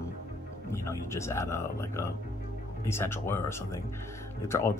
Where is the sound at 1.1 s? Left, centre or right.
Centre.